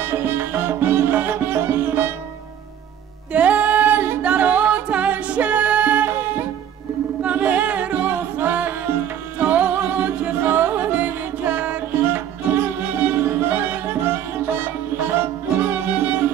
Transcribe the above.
دل در آتش غم رخت تا که خانه کرد.